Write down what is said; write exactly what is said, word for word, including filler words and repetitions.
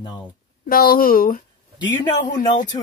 Null. Null who? Do you know who Null two